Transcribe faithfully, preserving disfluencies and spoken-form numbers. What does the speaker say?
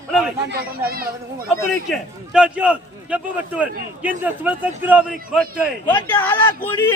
நான் சொல்றேன், அதிகமா வந்து ஊங்க. அப்படிக்கு நான் யார்? எப்பப்பட்டவர்? இந்த சிவசங்கராபுரி கோட்டை கோட்டை ஆளக்கூடிய.